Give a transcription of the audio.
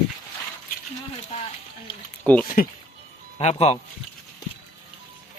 กุ้ง ครับของ